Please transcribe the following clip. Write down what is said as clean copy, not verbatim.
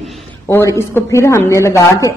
और इसको फिर हमने लगा के।